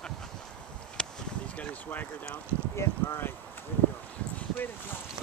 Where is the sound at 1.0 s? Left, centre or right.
Centre.